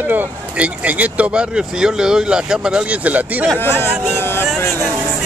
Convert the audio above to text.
En estos barrios, si yo le doy la cámara a alguien, se la tira.